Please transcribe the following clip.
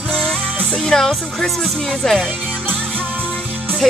So, you know, some Christmas music.